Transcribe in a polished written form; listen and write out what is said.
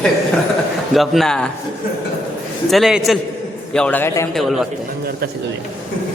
गप ना, चल ए, चल. एवढा काय टाइम टेबल बघताय?